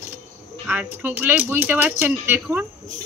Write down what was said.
আর ঠুকলেই বুঝতে পারছেন, দেখুন।